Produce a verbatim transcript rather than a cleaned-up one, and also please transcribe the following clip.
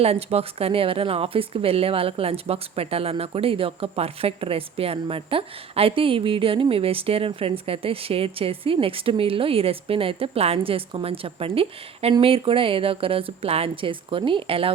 Lunch box కానీ ఎవరైనా ఆఫీస్కి వెళ్ళే వాళ్ళకి లంచ్ బాక్స్ పెట్టాలన్నా కూడా ఇది ఒక పర్ఫెక్ట్ రెసిపీ అనమాట. అయితే ఈ వీడియోని మీ వెజిటేరియన్ ఫ్రెండ్స్కి అయితే షేర్ చేసి నెక్స్ట్ మీల్లో ఈ రెసిపీని అయితే ప్లాన్ చేసుకోమని చెప్పండి. అండ్ మీరు కూడా ఏదో ఒక రోజు ప్లాన్ చేసుకొని ఎలా.